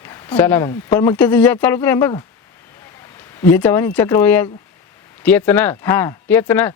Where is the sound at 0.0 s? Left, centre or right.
Centre.